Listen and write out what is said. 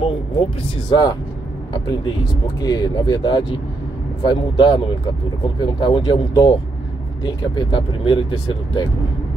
Vão precisar aprender isso, porque na verdade vai mudar a nomenclatura. Quando perguntar onde é um dó, tem que apertar a primeira e terceira tecla.